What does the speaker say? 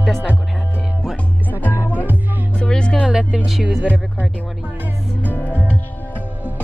That's not gonna happen. What? It's not gonna happen. So we're just gonna let them choose whatever card they want to use.